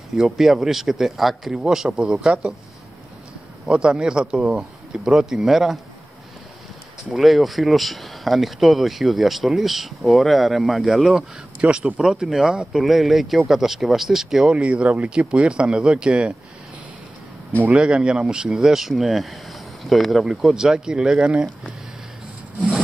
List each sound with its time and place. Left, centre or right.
0.1 s speech: centre
3.7 s speech: centre
4.6 s speech: centre
7.1 s speech: centre
11.6 s speech: centre
12.0 s speech: centre
14.6 s speech: right
17.6 s speech: centre
18.5 s speech: centre
20.6 s speech: centre